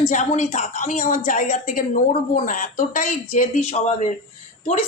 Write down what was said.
যেমনই থাক, আমি আমার জায়গা থেকে নড়বো না, এতটাই জেদি স্বভাবের।